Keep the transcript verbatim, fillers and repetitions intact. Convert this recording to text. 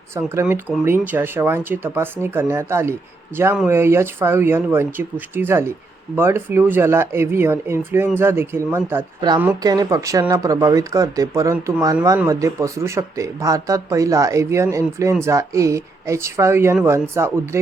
संक्रमित कोंबडींच्या शवांची तपासणी करण्यात आली, ज्यामुळे H five N वनची पुष्टी झाली. बर्ड फ्लू, ज्याला एव्हियन इन्फ्लुएन्झा देखील म्हणतात, प्रामुख्याने पक्ष्यांना प्रभावित करते परंतु मानवांमध्ये पसरू शकते. भारतात पहिला avian influenza A H five N one चा उद्रेक.